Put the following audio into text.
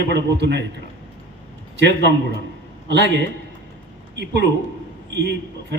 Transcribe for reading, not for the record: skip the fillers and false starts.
పడబోతున్నాయి ఇక్కడ, చేద్దాం కూడా. అలాగే ఇప్పుడు ఈ.